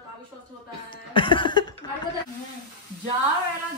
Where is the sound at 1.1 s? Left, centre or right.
Centre.